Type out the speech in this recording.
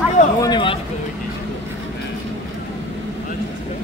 부모님 아직 거기 계시고.